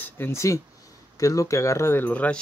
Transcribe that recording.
En sí, ¿qué es lo que agarra de los ratchets?